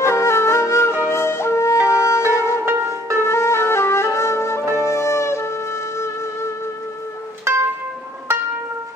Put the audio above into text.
(no speech)